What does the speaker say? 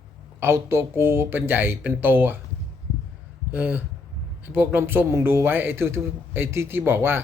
เอาตัวกูเป็นใหญ่เป็นโตอ่ะ เออ ไอ้พวกน้ำส้มมึงดูไว้ไอ้ที่บอกว่า